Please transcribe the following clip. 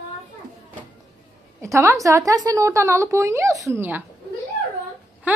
Tamam zaten sen oradan alıp oynuyorsun ya. Biliyorum.